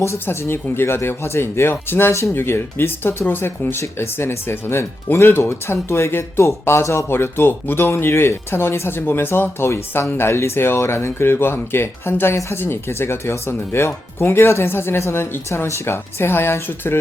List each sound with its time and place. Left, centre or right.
0.0 s speech: left